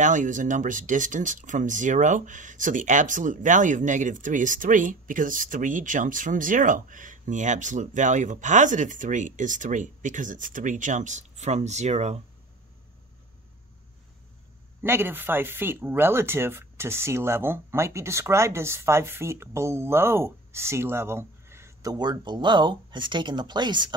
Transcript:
Value is a number's distance from 0. So the absolute value of negative 3 is 3 because it's 3 jumps from 0. And the absolute value of a positive 3 is 3 because it's 3 jumps from 0. Negative 5 feet relative to sea level might be described as 5 feet below sea level. The word below has taken the place